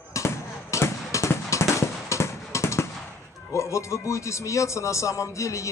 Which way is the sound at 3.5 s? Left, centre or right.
Left.